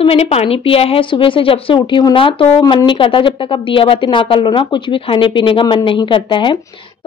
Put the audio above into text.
तो मैंने पानी पिया है सुबह से, जब से उठी हूँ ना तो मन नहीं करता, जब तक आप दिया बाती ना कर लो ना कुछ भी खाने पीने का मन नहीं करता है। तो।